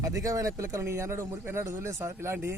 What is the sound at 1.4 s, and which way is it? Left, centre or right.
Speech, right.